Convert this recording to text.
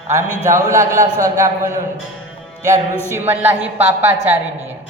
आम्ही जाऊ लागला स्वर्गा म्हणून. त्या ऋषी म्हणला, ही पापाचारिणी आहे.